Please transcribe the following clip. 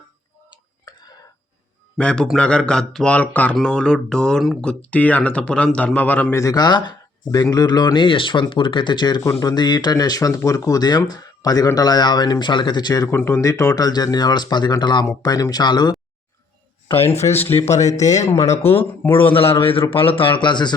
మహబూబ్ నగర్, గద్వాల్, కర్నూలు, డోన్, గుత్తి, అనంతపురం, ధర్మవరం మీదుగా బెంగళూరులోని యశ్వంత్పూర్కి అయితే చేరుకుంటుంది. ఈ ట్రైన్ యశ్వంత్పూర్కు ఉదయం 10 గంటల 50 నిమిషాలకైతే చేరుకుంటుంది. Total journey hours 10 గంటల 30 నిమిషాలు. Train fair sleeper అయితే మనకు 365 రూపాయలు, థర్డ్ క్లాస్.